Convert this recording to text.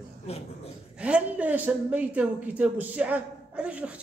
هل سميته كتاب السعة؟ علاش؟